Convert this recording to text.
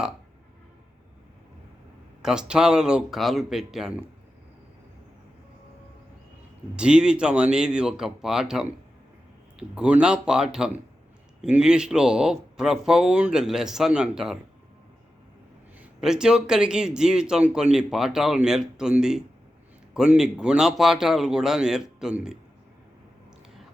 కష్టాలలో కాలు పెట్టాను. జీవితం అనేది ఒక పాఠం, గుణపాఠం. ఇంగ్లీష్లో ప్రఫౌండ్ లెసన్ అంటారు. ప్రతి ఒక్కరికి జీవితం కొన్ని పాఠాలు నేర్పుతుంది, కొన్ని గుణపాఠాలు కూడా నేర్పుతుంది.